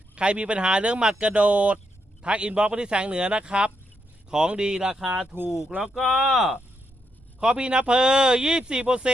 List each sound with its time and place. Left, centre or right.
0.2 s a man's voice: right
5.3 s speech: left
5.8 s speech: centre
7.3 s a man's voice: centre